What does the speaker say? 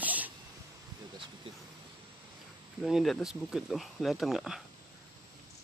Di atas bukit. Villanya di atas bukit tuh, kelihatan nggak?